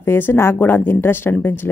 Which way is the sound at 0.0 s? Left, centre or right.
Left.